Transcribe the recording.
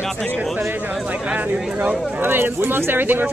Such good footage. I was like, ah. I mean, amongst everything we're